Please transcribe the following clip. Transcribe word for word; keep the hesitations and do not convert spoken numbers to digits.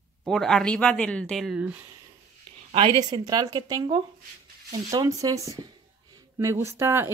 Por arriba del, del aire central que tengo. Entonces, me gusta.